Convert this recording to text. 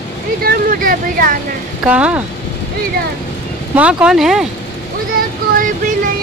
इधर मुझे भी जाना है। कहाँ? इधर। वहाँ कौन है? उधर कोई भी नहीं।